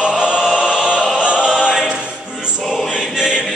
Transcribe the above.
Whose holy name.